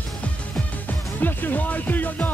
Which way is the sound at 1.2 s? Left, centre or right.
Left.